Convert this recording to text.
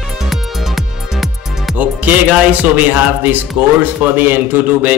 Okay guys, so we have the scores for the AnTuTu.